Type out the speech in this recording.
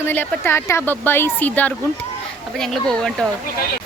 അപ്പോൾ ടാറ്റ ബബ്ബായി സീതാർകുണ്ട്. അപ്പോൾ ഞങ്ങൾ പോവാം കേട്ടോ.